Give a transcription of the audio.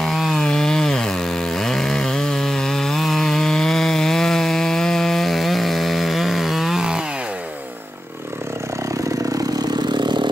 (no speech)